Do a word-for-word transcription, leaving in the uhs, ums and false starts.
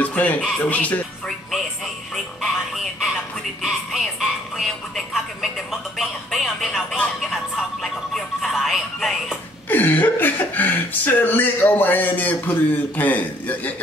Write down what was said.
His pants. That what she said? Freak nasty. Lick on my hand, then I put it in his pants. Playing with that cock and make that mother bam, bam. Then I walk and I talk like a pimp, 'cause I am. Hey. Said lick on my hand, then put it in his pants. Yeah, yeah.